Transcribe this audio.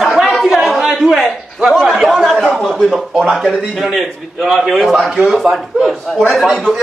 We tiga ndue. Onake arĩ thĩinĩ. Ĩno nĩ exhibit. Onake ũyũ. Onake ũyũ. Afande. Ũrenderia indo.